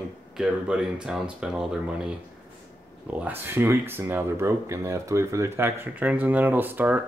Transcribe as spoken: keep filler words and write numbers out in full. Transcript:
Everybody in town spent all their money the last few weeks and now they're broke and they have to wait for their tax returns, and then it'll start.